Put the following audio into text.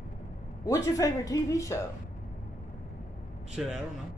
What's your favorite TV show? Shit, I don't know.